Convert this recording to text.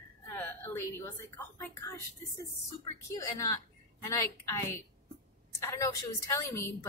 A lady was like, oh my gosh, this is super cute. And I don't know if she was telling me, but